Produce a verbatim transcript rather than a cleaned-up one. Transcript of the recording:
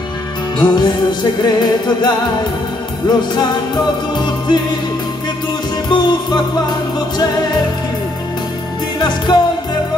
Non è un segreto, dai, lo sanno tutti che tu sei buffa quando cerchi di nasconderlo.